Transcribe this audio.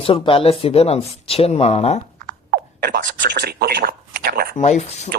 Mysuru palace ಇದೆ, ನಾನು change ಮಾಡೋಣ. Edit box. Search for city. Location. Capital F.